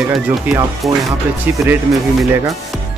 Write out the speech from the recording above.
जो कि आपको यहाँ पे चीप रेट में भी मिलेगा।